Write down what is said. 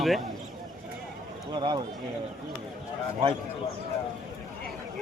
ভয়।